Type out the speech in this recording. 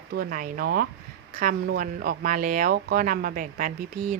ตัวไหนเนาะคำนวณออกมาแล้วก็นำมาแบ่งปันพี่ๆ